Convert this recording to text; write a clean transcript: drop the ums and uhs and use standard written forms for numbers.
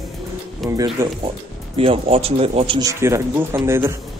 Bu yerda bu ham ochilishi kerak, bu qandaydir.